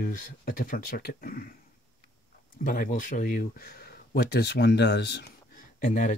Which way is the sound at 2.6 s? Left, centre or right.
Left.